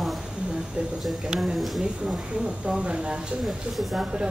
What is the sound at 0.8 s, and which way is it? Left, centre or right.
Speech, right.